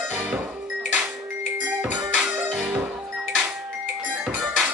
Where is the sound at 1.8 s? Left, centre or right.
Centre.